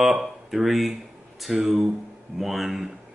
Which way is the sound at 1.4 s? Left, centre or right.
Centre.